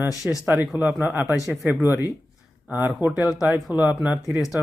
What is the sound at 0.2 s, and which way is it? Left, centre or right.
Speech, centre.